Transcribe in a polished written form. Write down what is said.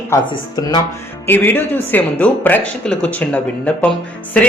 ఆశిస్తున్నాం. ఈ వీడియో చూసే ముందు ప్రేక్షకులకు చిన్న విన్నపం. శ్రీ